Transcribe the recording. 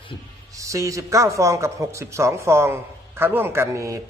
49 ฟองกับ 62 ฟองค่ารวมกันนี่